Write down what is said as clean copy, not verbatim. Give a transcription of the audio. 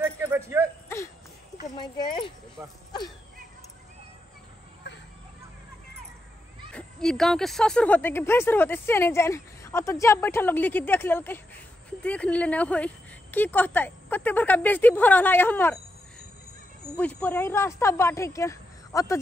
देख के बैठिए। ई गांव के ससुर होते कि भैंसुर होते से नहीं जाने। और तो जब बैठल लोग लिखी देख लेलकै, देख लेने होई की कहतै, कते बड़का बेइज्जती भऽ रहल है हमर। बुझ पड़े रास्ता बाटे के। और तो।